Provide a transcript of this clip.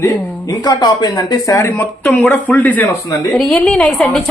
ఇంకా టాప్ ఏంటంటే శారీ మొత్తం కూడా ఫుల్ డిజైన్ వస్తుందండి. రియల్లీ నైస్ అండి.